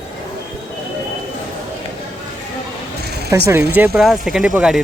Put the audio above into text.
Friends ನೋಡಿ, Vijayapura second depot ಗಾಡಿ.